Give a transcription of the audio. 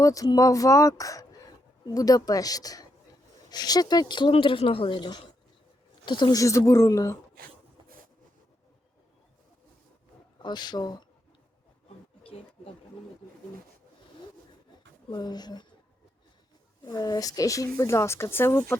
От Мавак Будапешт. 65 км на годину. Та там вже заборонено. А що? Окей, добре, ми будемо підніматися. Ми вже. Скажіть, будь ласка, це випадково?